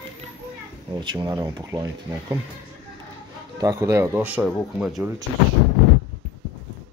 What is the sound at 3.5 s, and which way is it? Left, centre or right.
Speech, centre.